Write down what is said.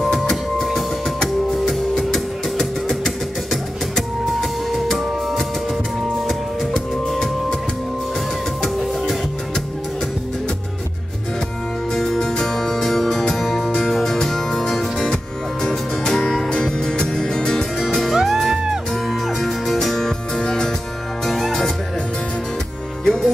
That's better. You're